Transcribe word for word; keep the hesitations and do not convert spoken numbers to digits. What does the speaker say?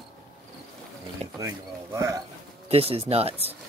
What do you think of all that? This is nuts.